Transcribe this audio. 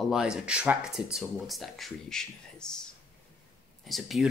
Allah is attracted towards that creation of His. It's a beautiful.